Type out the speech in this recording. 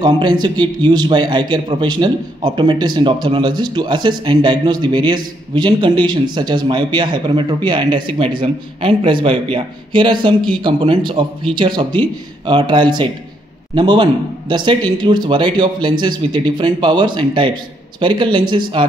Comprehensive kit used by eye care professional, optometrist and ophthalmologist to assess and diagnose the various vision conditions such as myopia, hypermetropia and astigmatism and presbyopia. Here are some key components of features of the trial set. Number 1, the set includes variety of lenses with the different powers and types. Spherical lenses are